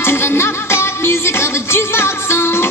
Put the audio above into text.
To the knocked out music of a jukebox song.